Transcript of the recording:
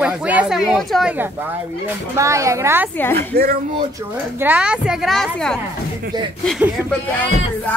Pues cuídese mucho, oiga. Vaya, gracias. Quiero mucho, ¿eh? Gracias, gracias. Y que siempre te han cuidado.